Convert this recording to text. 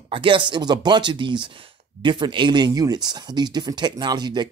I guess it was a bunch of these different alien units, these different technology that